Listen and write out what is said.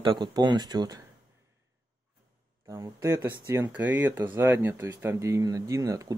Так вот полностью вот. Там вот эта стенка, и эта задняя, то есть там, где именно дины, откуда.